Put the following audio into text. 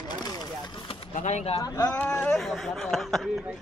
Kakain ka?